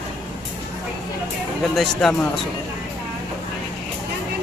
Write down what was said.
Maganda isda, mga kasuki.